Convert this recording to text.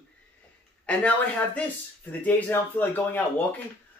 And now I have this for the days I don't feel like going out walking.